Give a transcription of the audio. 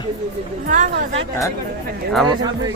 হ্যাঁ।